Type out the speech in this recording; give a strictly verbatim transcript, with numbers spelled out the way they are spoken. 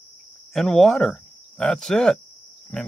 And water. That's it. And